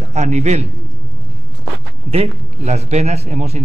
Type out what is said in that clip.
A nivel de las venas hemos